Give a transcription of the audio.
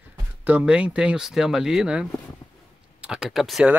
Também tem o sistema ali, né? A cabeceira da